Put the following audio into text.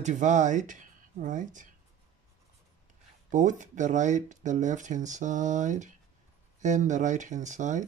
Divide, right, both the left hand side and the right hand side.